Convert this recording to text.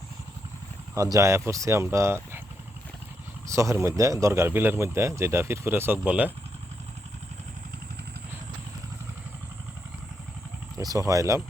আর যায়া পড়ছি আমরা শহরের মধ্যে, দরগার বিলের মধ্যে, যেটা ফিরফুরে চক বলে। শহ আইলাম।